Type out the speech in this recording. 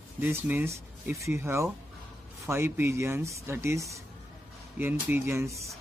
This means if you have 5 pigeons, that is n pigeons.